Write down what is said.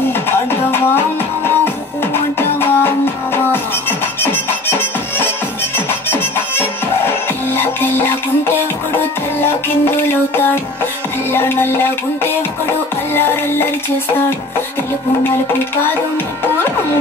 అంటవా మావా, ఊ అంటవా మావా. తెల్ల తెల్లగుంటే ఒకడు తెల్ల కిందులవుతాడు, నల్ల నల్లగుంటే ఒకడు అల్లారల్లరి చేస్తాడు. తెలుపు నలుపు కాదు.